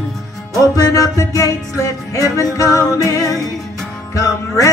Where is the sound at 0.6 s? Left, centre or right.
Left.